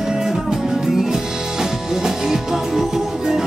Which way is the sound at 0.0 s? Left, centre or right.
Centre.